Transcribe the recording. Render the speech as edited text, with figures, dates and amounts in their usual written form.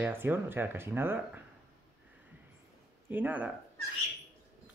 Reacción, o sea, casi nada. Y nada.